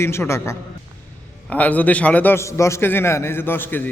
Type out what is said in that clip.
300 টাকা। আর যদি 10.5 10 কেজি নেন, এই যে 10 কেজি।